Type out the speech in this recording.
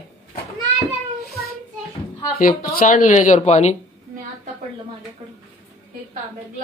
हे सांडलं याच्यावर पाणी. मी आता पडलं माझ्याकडं हे तांब्या.